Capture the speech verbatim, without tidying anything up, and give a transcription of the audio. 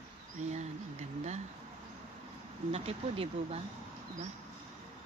Ayan, ang ganda. Ang laki po, di po ba? Diba?